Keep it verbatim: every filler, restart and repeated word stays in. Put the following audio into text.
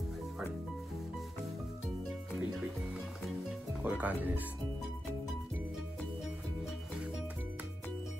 はい、これ。ふいふい。こういう感じです。